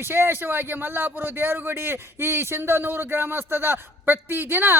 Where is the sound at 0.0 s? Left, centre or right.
Right.